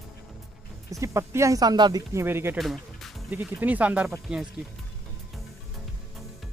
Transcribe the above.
इसकी पत्तियां ही शानदार दिखती हैं वेरीगेटेड में। देखिए कितनी शानदार पत्तियां हैं इसकी।